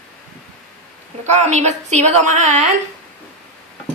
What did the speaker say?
แล้วก็มีสีผสมอาหาร